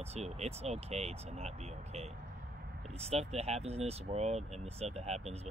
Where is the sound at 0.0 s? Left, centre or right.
Right.